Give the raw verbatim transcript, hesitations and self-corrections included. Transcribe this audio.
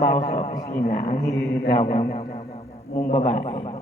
Sa opisina ang nililigawan mong babae.